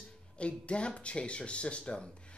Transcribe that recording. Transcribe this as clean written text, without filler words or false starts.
A Dampp-Chaser system.